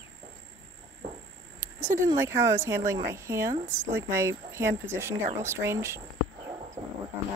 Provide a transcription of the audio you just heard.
I also didn't like how I was handling my hands. Like, my hand position got real strange. So I'm gonna work on that.